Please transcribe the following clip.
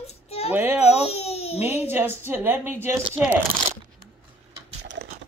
Well, let me just check.